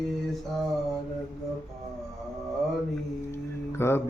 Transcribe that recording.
Sarang Pani.